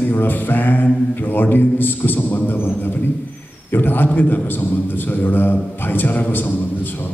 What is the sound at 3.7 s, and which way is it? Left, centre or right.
A man's voice, left.